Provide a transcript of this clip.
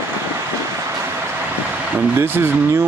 And this is new